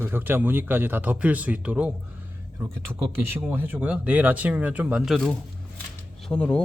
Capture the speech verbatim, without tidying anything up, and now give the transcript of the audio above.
그 격자 무늬까지 다 덮일 수 있도록 이렇게 두껍게 시공을 해주고요. 내일 아침이면 좀 만져도 손으로.